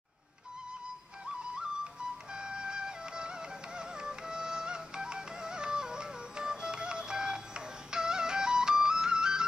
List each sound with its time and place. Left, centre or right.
1.2 s music: right